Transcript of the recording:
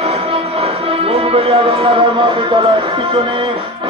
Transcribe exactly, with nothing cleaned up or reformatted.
মুগবেড়িয়া গঙ্গাধর মহাবিদ্যালয়ের পিছনে।